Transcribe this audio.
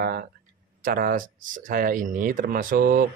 Cara saya ini termasuk